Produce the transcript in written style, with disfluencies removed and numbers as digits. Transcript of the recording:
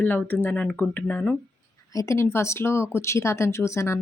అవుతుందని అనుకుంటున్నాను. అయితే నేను ఫస్ట్లో కుర్చీ తాతను చూసాను.